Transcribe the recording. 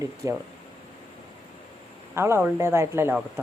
ഇരിക്കുക. അവൾ അവളുടേതായിട്ടുള്ള ലോകത്താണ്.